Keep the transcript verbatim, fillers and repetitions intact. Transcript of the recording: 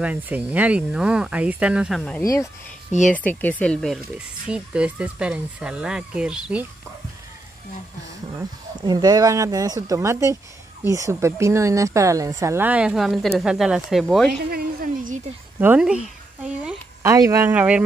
Va a enseñar y no, ahí están los amarillos y este que es el verdecito, este es para ensalada, qué rico. Ajá. Entonces van a tener su tomate y su pepino y no es para la ensalada, ya solamente les falta la cebolla. Ahí están saliendo sandillitas. ¿Dónde? Ahí ve. Ahí van a ver.